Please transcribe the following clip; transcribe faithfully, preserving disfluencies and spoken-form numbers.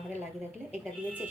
ঘরে লাগিয়ে রাখলে এটা দিয়েছে।